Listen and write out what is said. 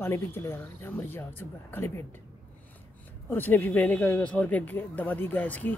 पानी पी के चले जाना जहाँ मर्जी जाओ, सुबह खाली पेट। और उसने फिर मैंने कहा 100 रुपये दवा दी गैस की।